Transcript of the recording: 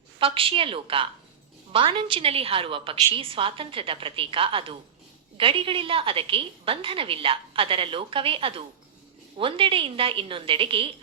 ಪಕ್ಷಿಯ ಲೋಕ. ಬಾನಂಚಿನಲ್ಲಿ ಹಾರುವ ಪಕ್ಷಿ ಸ್ವಾತಂತ್ರ್ಯದ ಪ್ರತೀಕ ಅದು. ಗಡಿಗಳಿಲ್ಲ ಅದಕ್ಕೆ, ಬಂಧನವಿಲ್ಲ, ಅದರ ಲೋಕವೇ ಅದು. ಒಂದೆಡೆಯಿಂದ ಇನ್ನೊಂದೆಡೆಗೆ.